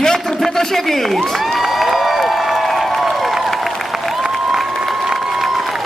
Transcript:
Piotr Protasiewicz!